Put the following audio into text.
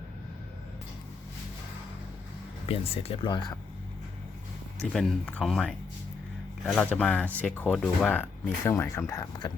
เปลี่ยนเสร็จเรียบร้อยครับ ที่เป็นของใหม่ แล้วเราจะมาเช็คโค้ดดูว่ามีเครื่องหมายคำถามกัน